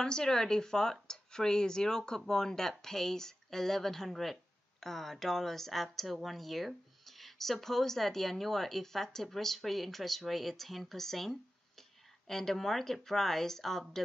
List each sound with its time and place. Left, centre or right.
0.0 s speech: centre